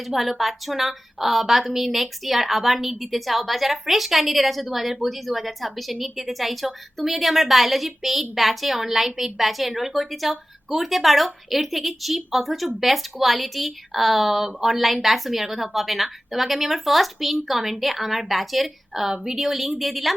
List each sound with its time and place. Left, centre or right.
0.0 s a woman's voice: centre
19.1 s a woman's voice: centre
19.4 s a woman's voice: centre